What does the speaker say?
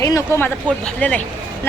काही नको, माझं पोट भरलेलं आहे.